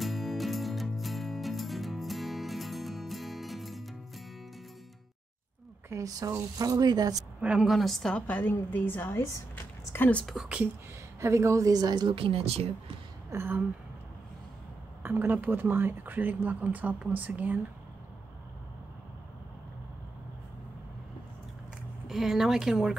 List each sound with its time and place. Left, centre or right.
0.0 s music: centre
5.9 s speech: right
6.6 s speech: right
7.3 s a woman's voice: centre
7.6 s a woman's voice: centre
8.1 s a woman's voice: left
10.3 s speech: centre
11.1 s a woman's voice: right
13.3 s speech: right
15.0 s speech: right
22.0 s speech: centre